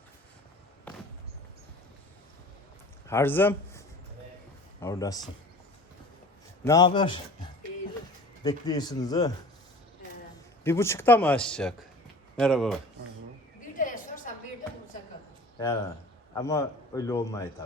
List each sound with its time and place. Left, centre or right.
3.1 s a man's voice: centre
6.7 s a man's voice: centre
8.4 s a man's voice: centre
10.6 s speech: centre
13.7 s a sound: left
15.5 s a man's voice: centre